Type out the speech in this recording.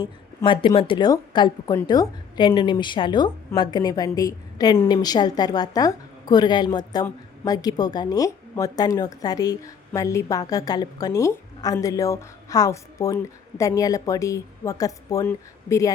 మధ్య మధ్యలో కలుపుకుంటూ 2 నిమిషాలు మగ్గనివ్వండి. 2 నిమిషాల తర్వాత కూరగాయలు మొత్తం మగ్గిపోగానే మొత్తాన్ని ఒకసారి మళ్ళీ బాగా కలుపుకొని అందులో హాఫ్ స్పూన్ ధనియాల పొడి, 1 స్పూన్ బిర్యానీ.